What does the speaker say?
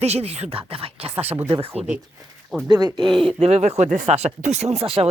Ти ж іди сюди, давай, зараз Саша буде виходити. О, диви, диви, виходить Саша. Дуся, он Саша.